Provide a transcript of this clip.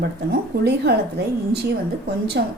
பயன்படுத்தணும். குளிர்காலத்தில் இஞ்சி வந்து கொஞ்சம்.